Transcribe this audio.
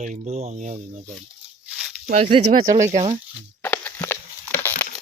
50 വാങ്ങിയാൽ മതി എന്നാ പാല്. ബാക്കി വെച്ച് പച്ചവെള്ളം ഒഴിക്കാമോ?